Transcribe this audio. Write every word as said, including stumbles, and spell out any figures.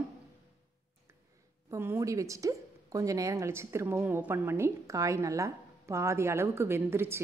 இப்போ மூடி வச்சுட்டு கொஞ்சம் நேரம் கழித்து திரும்பவும் ஓப்பன் பண்ணி காய் நல்லா பாதி அளவுக்கு வெந்துருச்சு.